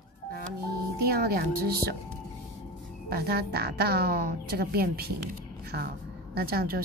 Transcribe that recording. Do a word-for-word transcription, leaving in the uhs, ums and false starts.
好，你一定要两只手把它打到这个变平。好，那这样就。